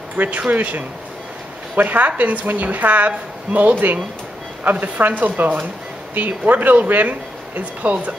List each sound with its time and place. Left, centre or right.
0.1 s a woman's voice: right